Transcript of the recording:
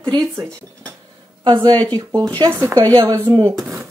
30. А за этих полчасика я возьму